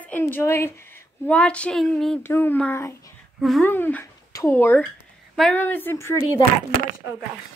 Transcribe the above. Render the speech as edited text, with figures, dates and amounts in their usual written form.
Enjoyed watching me do my room tour. My room isn't pretty that much. Oh gosh.